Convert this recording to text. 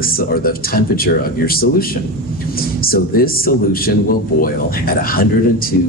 or the temperature of your solution. So this solution will boil at 102.